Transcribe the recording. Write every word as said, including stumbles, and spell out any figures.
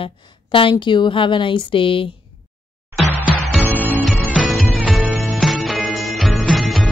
Thank you. Have a nice day.